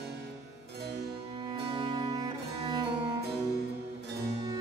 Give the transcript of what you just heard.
(no speech)